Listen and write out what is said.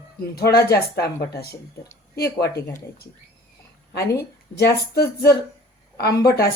थोडा जास्त आंबट असेल तर एक वाटी घालायची आणि जास्तच जर आंबट.